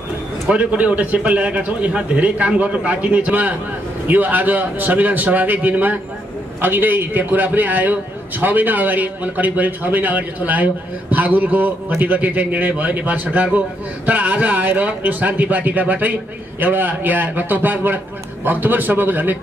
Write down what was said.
करिब करिब एउटा सेम्पल ल्याएका छौँ। यहाँ धेरै काम गर्नु बाँकी नै छ। यो आज संविधान सभाकै दिनमा अघि नै त्यहाँ कुरा पनि आयो। 6 महिना अगाडि, मलाई करिब करिब 6 महिना अगाडि जस्तो लाग्यो, फागुनको गति गति चाहिँ निर्णय भयो नेपाल सरकारको। तर आज आएर यो शान्ति बाटिकाबाटै एउटा यहाँ रत्नपार्कबाट भक्तपुरसम्मको झन्डै।